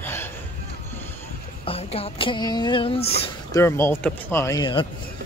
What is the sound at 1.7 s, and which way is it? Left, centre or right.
Speech, left.